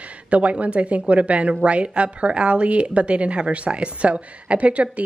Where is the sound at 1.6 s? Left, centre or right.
Right.